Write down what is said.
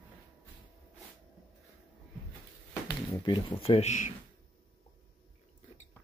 Beautiful fish.